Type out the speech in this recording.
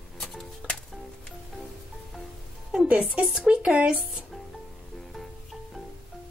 And this is Squeakers.